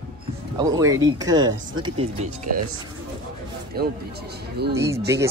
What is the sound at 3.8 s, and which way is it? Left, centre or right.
Speech, right.